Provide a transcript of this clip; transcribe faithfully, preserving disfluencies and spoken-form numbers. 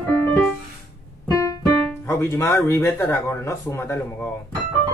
ဟုတ်ပြီဒီမှာ re ပဲတက်တာကောင်းတယ်နော်ဆိုမှာတက်လို့မကောင်း။